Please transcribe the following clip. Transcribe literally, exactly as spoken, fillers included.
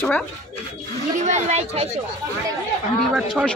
গিরিবাজ ভাই ছয়শো। গিরিবাজ ছয়শো।